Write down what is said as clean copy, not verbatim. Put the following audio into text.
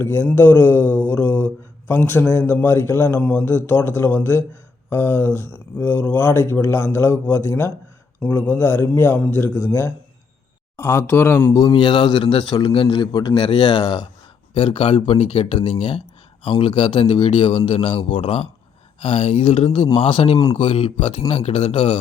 எந்த ஒரு ஒரு ஃபங்க்ஷனு இந்த மாதிரிக்கெல்லாம் நம்ம வந்து தோட்டத்தில் வந்து ஒரு வாடகைக்கு விடலாம். அந்தளவுக்கு பார்த்திங்கன்னா உங்களுக்கு வந்து அருமையாக அமைஞ்சிருக்குதுங்க. ஆத்தோரம் பூமி ஏதாவது இருந்தால் சொல்லுங்கன்னு சொல்லி போட்டு நிறையா பேர் கால் பண்ணி கேட்டிருந்தீங்க. அவங்களுக்காக தான் இந்த வீடியோ வந்து நாங்கள் போடுறோம். இதிலிருந்து மாசாணியம்மன் கோயில் பார்த்திங்கன்னா கிட்டத்தட்ட.